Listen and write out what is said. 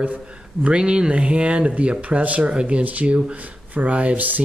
Bringing the hand of the oppressor against you, for I have seen.